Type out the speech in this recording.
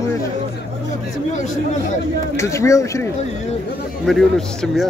320 الحاج. 320 مليون و600.